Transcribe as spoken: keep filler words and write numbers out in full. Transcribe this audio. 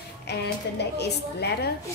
And the next is leather.